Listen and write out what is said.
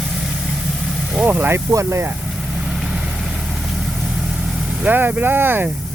โอ้ไหลปวดเลยอ่ะ เลยไปเลย